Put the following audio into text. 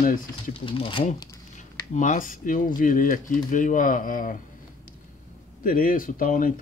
Né, esse tipo marrom, mas eu virei aqui, veio a endereço e tal, né?